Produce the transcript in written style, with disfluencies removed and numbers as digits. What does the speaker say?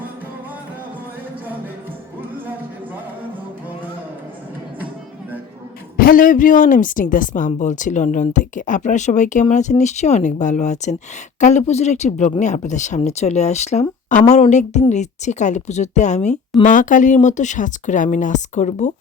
Hello everyone, আমি স্নিগ্ধাস মাম বলছি London থেকে। আপনারা সবাই কেমন আছেন? নিশ্চয়ই অনেক ভালো আছেন। কালী পুজোর একটি ব্লগ নিয়ে আপনাদের সামনে চলে আসলাম। আমার অনেক দিন ইচ্ছে কালী পুজোতে আমি মা কালীর মতো সাজ করে আমি নাচ করব।